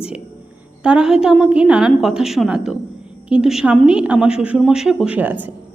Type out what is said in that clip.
তারা হয়তো আমাকে নানান কথা শোনাতো, কিন্তু সামনেই আমার শ্বশুরমশাই বসে আছে।